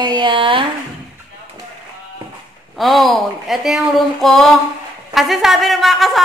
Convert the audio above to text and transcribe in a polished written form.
Area. Oh, ito yung room ko. Kasi sabi ng mga kasama